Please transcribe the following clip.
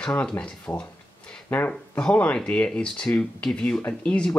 Card metaphor. Now, the whole idea is to give you an easy way.